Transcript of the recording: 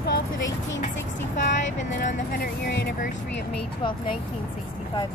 12th of 1865, and then on the 100-year anniversary of May 12th, 1965.